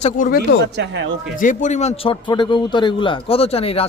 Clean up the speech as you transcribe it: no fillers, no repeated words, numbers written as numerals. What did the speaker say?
করবে তো? বাচ্চা, হ্যাঁ, ওকে। যে পরিমাণ ছটফটে কবুতর এগুলা, কত চান এই?